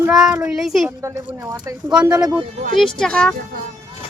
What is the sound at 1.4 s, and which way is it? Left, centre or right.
Speech, right.